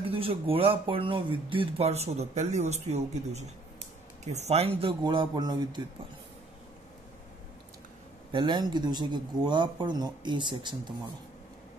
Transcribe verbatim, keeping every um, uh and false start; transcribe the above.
કીધું છે ગોળા પરનો વિદ્યુત ભાર શોધો. પહેલી વસ્તુ એવું કીધું છે કે ફાઇન્ડ the ગોળા પરનો વિદ્યુત ભાર. પહેલા એમ કીધું છે કે ગોળા પરનો એ સેક્શન તમારો.